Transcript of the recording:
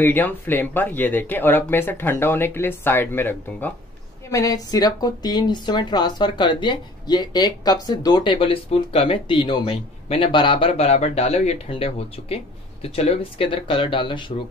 Medium flame पर, ये देखें। और अब मैं इसे ठंडा होने के लिए साइड में रख दूंगा। मैंने सिरप को 3 हिस्सों में ट्रांसफर कर दिए। ये 1 कप से 2 टेबल स्पून कम है, तीनों में ही मैंने बराबर बराबर डाले और ये ठंडे हो चुके। तो चलो अब इसके अंदर कलर डालना शुरू।